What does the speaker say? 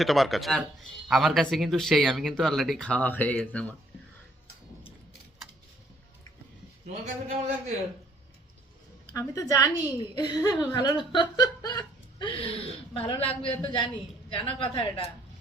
তোমার কাছে? আর আমার কাছে কিন্তু সেই, আমি কিন্তু অলরেডি খাওয়া হয়ে গেছে আমার। তোমার কাছে কেমন লাগছে? আমি তো জানি ভালো ভালো লাগবে, তো জানি, জানা কথা এটা।